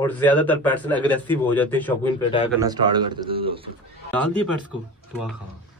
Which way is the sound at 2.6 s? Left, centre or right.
Centre.